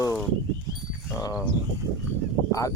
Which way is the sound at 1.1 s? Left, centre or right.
Left.